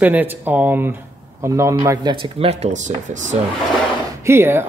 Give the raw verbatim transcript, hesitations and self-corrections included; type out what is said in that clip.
Spin it on a non-magnetic metal surface. So here